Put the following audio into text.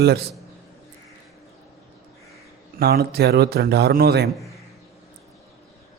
Jewellers 462. Arunodayam.